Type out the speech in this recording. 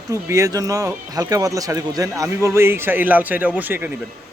একটু বিয়ের জন্য হালকা পাতলা শাড়ি খুঁজেন, আমি বলবো এই লাল শাড়িটা অবশ্যই একটা নেবেন।